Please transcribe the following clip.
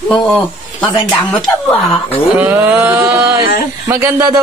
Oo, maganda ang mataba. Ay, maganda daw.